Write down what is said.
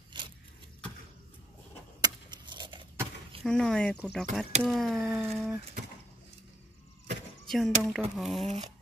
Nó nói cụ đó cá tua chân đông cho họ.